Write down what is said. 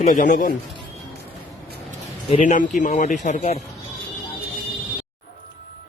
জনগণ? এর নাম কি মামাটি সরকার?